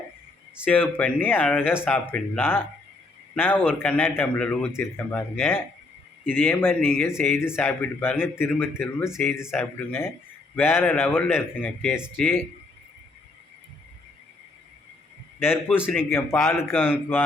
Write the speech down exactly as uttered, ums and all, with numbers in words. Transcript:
Save பண்ணி அழகாக சாப்பிடலாம். நான் ஒரு கண்ணாடி டம்ளர் ஊற்றிருக்கேன் பாருங்கள். இதே மாதிரி நீங்கள் செய்து சாப்பிட்டு பாருங்கள். திரும்ப திரும்ப செய்து சாப்பிடுங்க. வேறு லெவலில் இருக்குங்க டேஸ்ட்டு. தர்பூசணிக்கும் பாலுக்கும்.